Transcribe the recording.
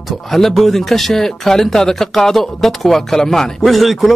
Hala boodin, ka shee kaalintaada ka qaado, dadku waa kala maane. Wixii kula.